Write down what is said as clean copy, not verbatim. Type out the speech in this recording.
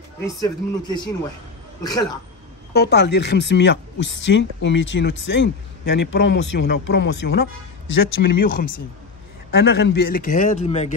غيستافد منه 30 واحد. الخلعة total ديال 560 و 290، يعني promotion هنا و promotion هنا، جات 850. أنا غنبيع لك هاد المكان.